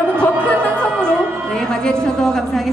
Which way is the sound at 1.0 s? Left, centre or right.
Centre.